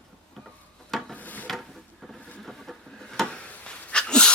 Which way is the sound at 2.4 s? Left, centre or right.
Centre.